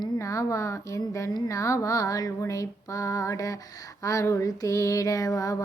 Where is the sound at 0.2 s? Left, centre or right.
Left.